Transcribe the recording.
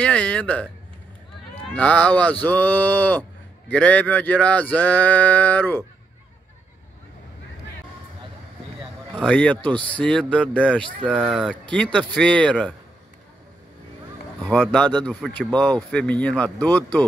Ainda. Nau Azul, Grêmio Andirá 0. Aí a torcida desta quinta-feira, rodada do futebol feminino adulto.